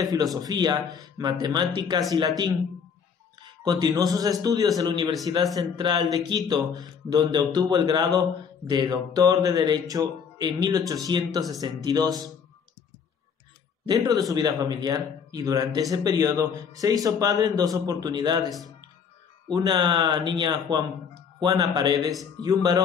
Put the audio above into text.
Filosofía, matemáticas y latín. Continuó sus estudios en la Universidad Central de Quito, donde obtuvo el grado de doctor de Derecho en 1862. Dentro de su vida familiar y durante ese periodo se hizo padre en dos oportunidades, una niña Juana Paredes y un varón.